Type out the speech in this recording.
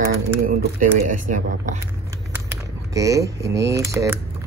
Dan ini untuk TWS nya Papa. Oke, ini saya